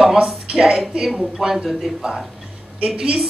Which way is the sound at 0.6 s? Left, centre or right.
Centre.